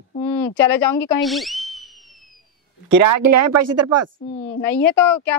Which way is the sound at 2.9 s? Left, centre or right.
Right.